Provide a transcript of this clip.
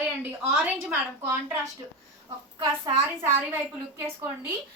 అండి, orange madam contrast. ఒక్కసారి శారీ వైపు లుక్ వేసుకోండి.